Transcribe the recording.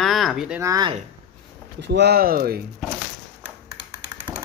Vịt đây này. Su ơi.